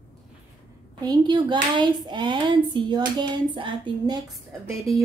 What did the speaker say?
Thank you guys and see you again sa ating next video.